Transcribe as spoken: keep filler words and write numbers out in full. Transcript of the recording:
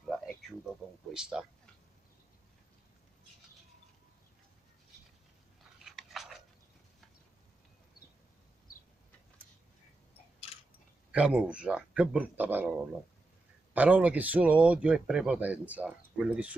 E chiudo con questa. Camorra, che brutta parola. Parola che solo odio e prepotenza, quello che